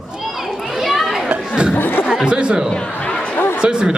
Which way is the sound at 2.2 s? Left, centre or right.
Right.